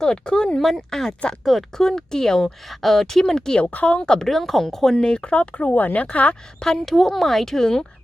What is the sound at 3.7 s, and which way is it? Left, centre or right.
Speech, left.